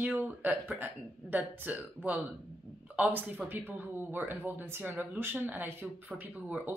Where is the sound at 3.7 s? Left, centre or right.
Right.